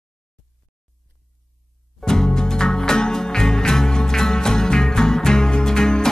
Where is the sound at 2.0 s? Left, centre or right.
Left.